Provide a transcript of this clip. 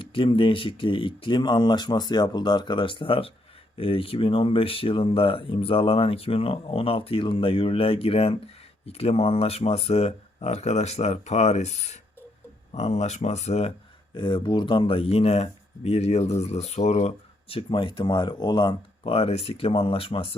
İklim değişikliği, iklim anlaşması yapıldı arkadaşlar. 2015 yılında imzalanan, 2016 yılında yürürlüğe giren iklim anlaşması arkadaşlar, Paris Anlaşması. Buradan da yine bir yıldızlı soru çıkma ihtimali olan Paris İklim Anlaşması.